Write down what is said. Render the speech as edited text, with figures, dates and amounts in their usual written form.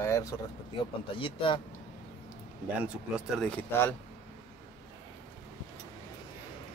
Traer su respectiva pantallita. Vean su clúster digital.